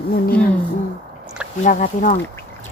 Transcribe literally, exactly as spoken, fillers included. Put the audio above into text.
นู่นนี่นั่นอืมนี่แหละค่ะพี่น้อง